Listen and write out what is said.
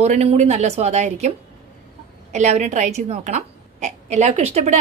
ചോറിനും കൂടി നല്ല സ്വാദായിരിക്കും. എല്ലാവരും ട്രൈ ചെയ്ത് നോക്കണം. എല്ലാവർക്കും ഇഷ്ടപ്പെടുക.